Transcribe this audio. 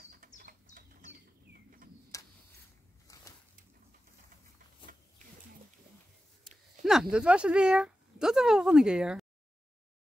Nou, dat was het weer. Tot de volgende keer.